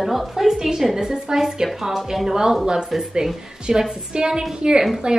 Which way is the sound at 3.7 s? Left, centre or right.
Centre.